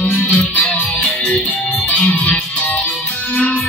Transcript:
(no speech)